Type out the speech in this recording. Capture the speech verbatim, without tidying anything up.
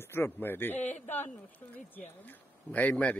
Strop mare. E, da, nu știu, vedem. Mai mare.